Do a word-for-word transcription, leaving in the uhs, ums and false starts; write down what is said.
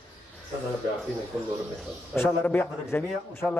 ان شاء الله ربي يعافينا الكل وربي يحفظ. ان شاء الله ربي يحفظ الجميع وان شاء الله.